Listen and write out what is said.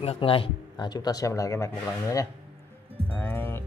Ngắt ngay. Chúng ta xem lại cái mạch một lần nữa nha. Đấy.